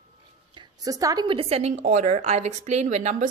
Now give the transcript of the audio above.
So starting with descending order, I've explained where numbers